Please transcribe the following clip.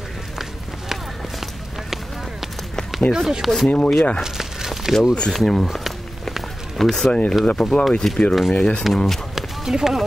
Нет, сниму я. Я лучше сниму. Вы с Саней тогда поплавайте первыми, а я сниму. Телефон.